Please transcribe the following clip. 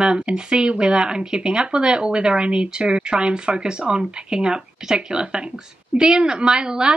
month and see whether I'm keeping up with it or whether I need to try and focus on picking up particular things. Then my last